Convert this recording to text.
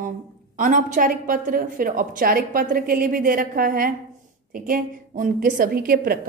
अनौपचारिक पत्र, फिर औपचारिक पत्र के लिए भी दे रखा है, ठीक है, उनके सभी के प्रकार।